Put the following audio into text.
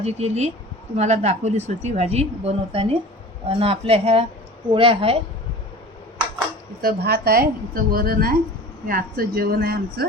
भाजी केली, तुम्हाला दाखवलीच होती भाजी बनवताना. आणि आपल्या ह्या पोळ्या आहे, इथं भात आहे, इथं वरण आहे. हे आजचं जेवण आहे आमचं.